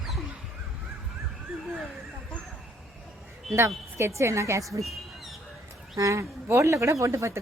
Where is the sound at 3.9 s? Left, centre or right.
Right.